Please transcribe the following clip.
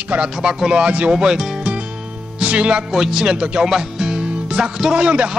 からタバコの味を覚えて、中学校1年の時はお前ザクトライオンで。